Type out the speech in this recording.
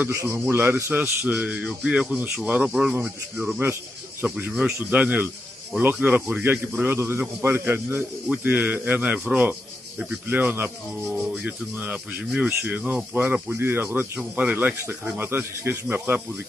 Του νομού Λάρισας, οι οποίοι έχουν σοβαρό πρόβλημα με τις πληρωμές στις αποζημιώσεις του Ντάνιελ. Ολόκληρα χωριά και προϊόντα δεν έχουν πάρει ούτε ένα ευρώ επιπλέον για την αποζημίωση, ενώ πάρα πολλοί αγρότες έχουν πάρει ελάχιστα χρήματα σε σχέση με αυτά που